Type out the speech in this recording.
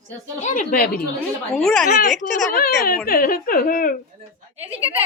আরে বাবরি। কুহুরানি দেখছে, দেখো কেমন। এদিকে।